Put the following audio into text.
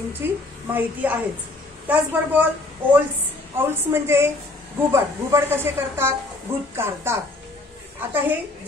माहिती आहेच. त्याचबरोबर ओल्स, औल्स म्हणजे घुबड. घुबड कसे करतात? घुटकारतात. आता हे.